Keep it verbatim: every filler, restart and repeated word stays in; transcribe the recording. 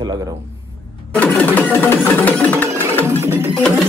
लग रहा हूँ।